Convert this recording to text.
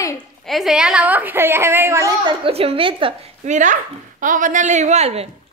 Enseña la boca, ya se ve igualito el cuchumbito. Mira, vamos a ponerle igual, ve.